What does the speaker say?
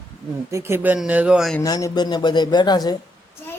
તીખી બેન ને જો અહીં નાની બેન ને બધા બેઠા છે.